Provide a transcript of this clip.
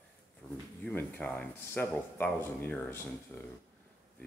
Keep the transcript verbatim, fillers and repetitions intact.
from humankind several thousand years into the